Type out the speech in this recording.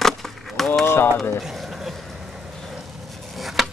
Schade.